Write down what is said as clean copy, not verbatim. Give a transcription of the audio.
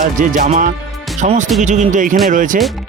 যে জামা সমস্ত কিছু কিন্তু এইখানে রয়েছে।